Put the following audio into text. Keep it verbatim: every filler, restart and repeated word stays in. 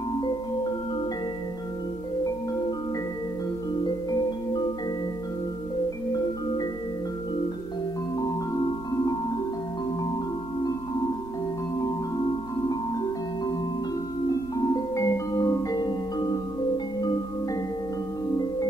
(no speech)